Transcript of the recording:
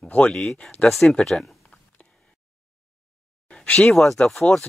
Bholi the Simpleton. She was the fourth